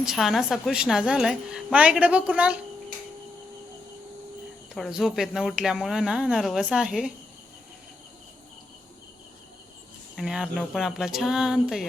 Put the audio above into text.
छान असा कृष्णा झालाय. बाळा, इकडे बघ कुणाल. थोडं झोपेतनं उठल्यामुळं ना नर्वस आहे. आणि अर्णव पण आपला छान तयार.